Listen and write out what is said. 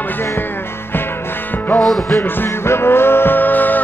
Again. Oh, the Tennessee River.